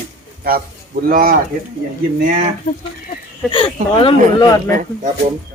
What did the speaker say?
ครับบุญรอดเฮ็ดยิ้มเนี่ย ขอน้ำบุญรอดไหม ครับผม